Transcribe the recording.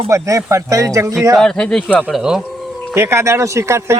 બધે ફરતા જંગલી. શિકાર થઈ જઈશું આપણે હો. એકાદાનો શિકાર થઈ.